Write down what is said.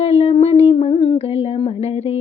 మంగళమణి మంగళమనరే.